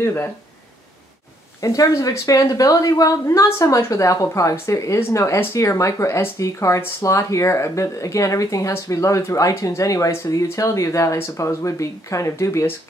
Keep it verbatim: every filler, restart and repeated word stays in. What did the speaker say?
Do that. In terms of expandability, well, not so much with Apple products. There is no S D or micro S D card slot here, but again, everything has to be loaded through iTunes anyway, so the utility of that, I suppose, would be kind of dubious.